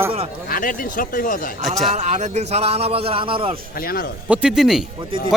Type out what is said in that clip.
হাটের দিন সবটাই পাওয়া যায়। আচ্ছা। আর আগের দিন সারা আনা বাজার আনারস। খালি আনারস। প্রতিদিনই? প্রতিদিন।